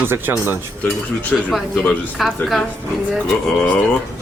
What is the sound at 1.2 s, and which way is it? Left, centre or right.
Cutlery, left.